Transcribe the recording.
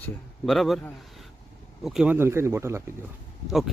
છે, બરાબર? ઓકે, વાંધો નહીં, કંઈ નહીં, બોટલ આપી દો. ઓકે.